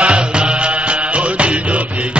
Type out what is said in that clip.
Ó ti dókè.